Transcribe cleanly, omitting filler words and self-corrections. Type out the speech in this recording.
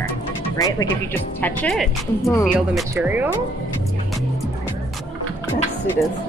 Right? Like if you just touch it, you feel the material. Let's see this.